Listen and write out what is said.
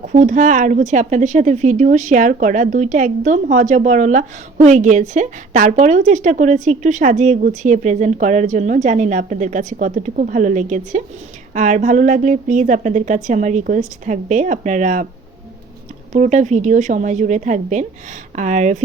ক্ষুধা আর হচ্ছে আপনাদের সাথে ভিডিও শেয়ার করা দুইটা একদম হযবরলা হয়ে গিয়েছে। তারপরেও চেষ্টা করেছি একটু সাজিয়ে গুছিয়ে প্রেজেন্ট করার জন্য। জানি না আপনাদের কাছে কতটুকু ভালো লেগেছে। আর ভালো লাগলে প্লিজ আপনাদের কাছে আমার রিকোয়েস্ট থাকবে, আপনারা পুরোটা ভিডিও সময় জুড়ে থাকবেন। আর।